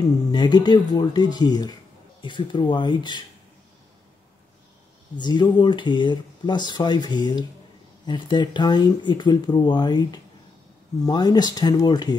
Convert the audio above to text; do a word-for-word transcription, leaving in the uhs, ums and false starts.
Negative voltage here. If we provide zero volt here plus five here, at that time it will provide minus ten volt here.